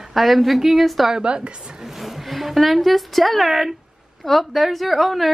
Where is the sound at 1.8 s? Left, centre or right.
Centre.